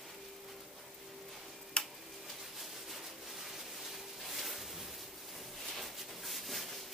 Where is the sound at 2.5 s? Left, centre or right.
Centre.